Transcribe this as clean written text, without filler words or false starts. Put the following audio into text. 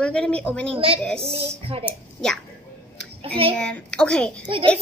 We're gonna be opening this. Let me cut it. Yeah. Okay. And then, okay. Wait,